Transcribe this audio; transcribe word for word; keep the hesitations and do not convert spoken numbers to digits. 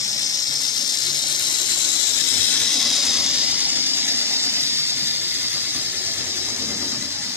(no speech)